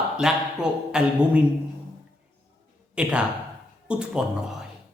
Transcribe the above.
Lacto albumin এটা উৎপন্ন হয়।